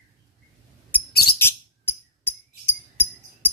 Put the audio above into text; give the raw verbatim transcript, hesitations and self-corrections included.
(no speech)